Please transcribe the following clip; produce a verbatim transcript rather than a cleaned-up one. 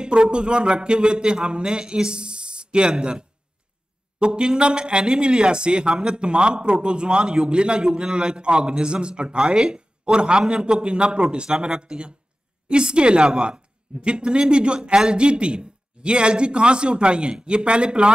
Protozoan रखे हुए थे हमने इसके अंदर, तो किंगडम एनिमिलिया से हमने तमाम protozoan Euglena Euglena like organisms उठाए और हमने उनको किंगडम प्रोटिस्टा में रख दिया। इसके अलावा जितने भी जो एलजी थी, ये एलजी कहां से उठाई हैं? ये पहले प्लांट।